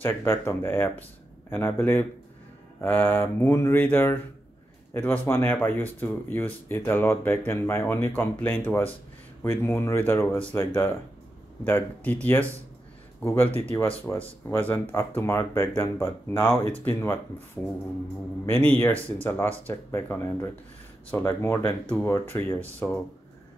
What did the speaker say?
Check back on the apps. And I believe Moonreader, it was one app I used to use it a lot back then. My only complaint was with Moonreader was like the TTS, Google TTS wasn't up to mark back then, but now it's been what, many years since I last checked back on Android, so like more than 2 or 3 years. So